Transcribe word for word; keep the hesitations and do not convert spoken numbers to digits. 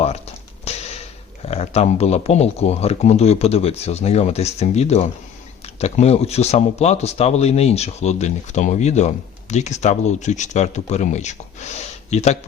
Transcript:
Там була помилку, рекомендую подивитися, ознайомитись з цим відео. Так ми оцю саму плату ставили і на інший холодильник в тому відео, тільки ставили оцю четверту перемичку. І так.